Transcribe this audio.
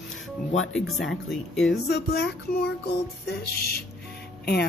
What exactly is a Blackmore goldfish?